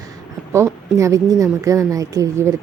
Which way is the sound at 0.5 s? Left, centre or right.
Centre.